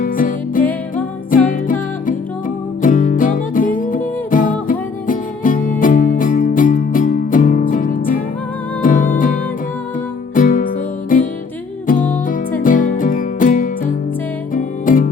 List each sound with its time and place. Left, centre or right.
0.0 s music: left
0.6 s music: centre
1.3 s music: left
12.3 s music: left